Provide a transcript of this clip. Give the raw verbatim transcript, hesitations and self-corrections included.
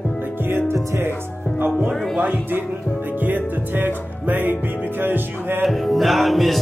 get the text. I wonder why you didn't get the text. Maybe because you had nine missed.